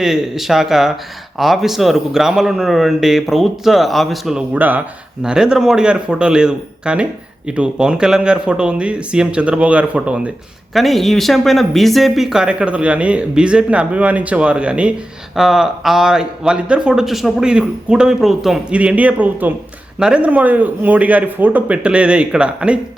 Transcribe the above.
శాఖ ఆఫీసుల వరకు గ్రామాల్లో ఉన్నటువంటి ప్రభుత్వ ఆఫీసులలో కూడా నరేంద్ర మోడీ గారి ఫోటో లేదు. కానీ ఇటు పవన్ కళ్యాణ్ గారి ఫోటో ఉంది, సీఎం చంద్రబాబు గారి ఫోటో ఉంది. కానీ ఈ విషయం పైన బీజేపీ కార్యకర్తలు కానీ, బీజేపీని అభిమానించే వారు కానీ వాళ్ళిద్దరు ఫోటో చూసినప్పుడు ఇది కూటమి ప్రభుత్వం, ఇది ఎన్డీఏ ప్రభుత్వం, నరేంద్ర మోడీ గారి ఫోటో పెట్టలేదే ఇక్కడ అని.